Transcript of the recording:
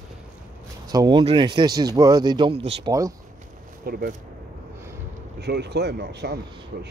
So I'm wondering if this is where they dumped the spoil. Could have been. So it's clay, not sand.